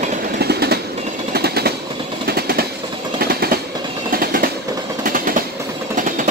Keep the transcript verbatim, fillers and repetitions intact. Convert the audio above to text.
(no speech)